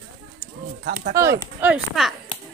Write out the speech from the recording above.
Khan Thakur. Oi, oi, stop.